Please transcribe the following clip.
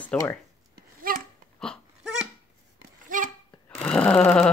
Store.